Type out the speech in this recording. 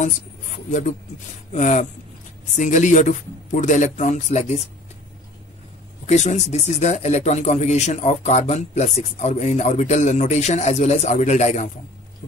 You have to singly you have to put the electrons like this. Okay students, this is the electronic configuration of carbon plus 6 in orbital notation as well as orbital diagram form.